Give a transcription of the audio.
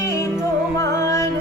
তোমার।